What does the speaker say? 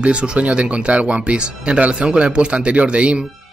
Su sueño de encontrar el One Piece. En relación con el post anterior de Im,